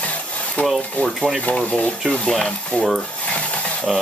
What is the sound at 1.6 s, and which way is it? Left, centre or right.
Speech, left.